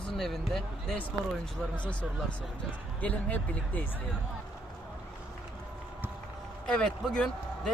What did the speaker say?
Evinde D-Spor oyuncularımıza sorular soracağız. Gelin hep birlikte izleyelim. Evet, bugün